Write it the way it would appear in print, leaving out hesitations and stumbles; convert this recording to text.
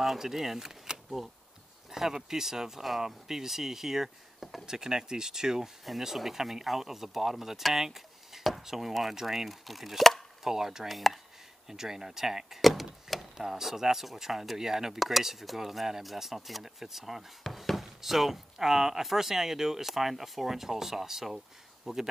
Mounted in, we'll have a piece of PVC here to connect these two, and this will be coming out of the bottom of the tank. So when we want to drain, we can just pull our drain and drain our tank. So that's what we're trying to do. Yeah, I know it'd be great if it goes on that end, but that's not the end it fits on. So first thing I gotta do is find a 4-inch hole saw. So we'll get back.